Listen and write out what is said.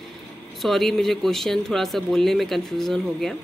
Sorry, मुझे question थोड़ा सा बोलने में कंफ्यूजन हो गया।